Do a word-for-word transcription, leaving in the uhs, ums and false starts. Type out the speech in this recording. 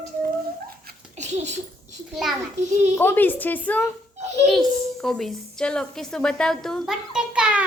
Flower. કોબીજ છે. શું? કોબીજ. ચલો કિસ્સું, બતાવ તું. બટેકા.